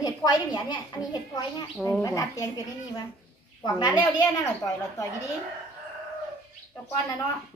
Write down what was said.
เห็ดพลอยนี่เนี่ย อันนี้เห็ดพลอยเนี่ย โอ้ มาดัดแปลงเป็นไอ้นี่มา บอกนั้นแล้วเด้ นั่นล่ะต่อย เราต่อยอยู่ดิ ตะก้อนนะเนาะ